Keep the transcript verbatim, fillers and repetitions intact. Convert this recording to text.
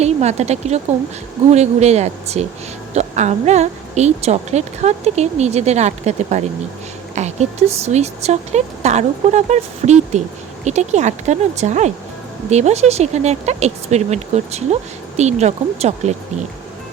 এই মাথাটা কীরকম ঘুরে ঘুরে যাচ্ছে। তো আমরা এই চকলেট খাওয়ার থেকে নিজেদের আটকাতে পারিনি। একে তো সুইস চকলেট, তার উপর আবার ফ্রিতে, এটা কি আটকানো যায়? দেবাশিস এখানে একটা এক্সপেরিমেন্ট করছিল তিন রকম চকলেট নিয়ে।